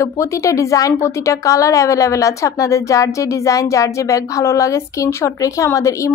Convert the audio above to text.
তো প্রতিটা ডিজাইন, প্রতিটা কালার অ্যাভেলেবেল আছে। আপনাদের যার যে ডিজাইন, যার যে ব্যাগ ভালো লাগে স্ক্রিনশট রেখে আমাদের।